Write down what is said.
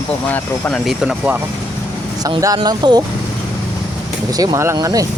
Po mga tropa, nandito na po ako. 100 lang to oh. Kasi mahal ang ano eh.